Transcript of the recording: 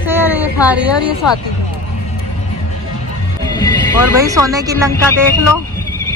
ये खा रही है और ये स्वाति। और भाई सोने की लंका देख लो।